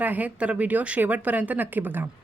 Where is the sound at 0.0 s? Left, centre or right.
Right.